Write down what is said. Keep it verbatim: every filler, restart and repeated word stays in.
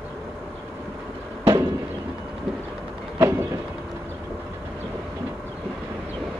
(no speech)